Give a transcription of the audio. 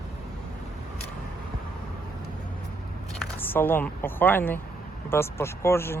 Салон охайний, без пошкоджень.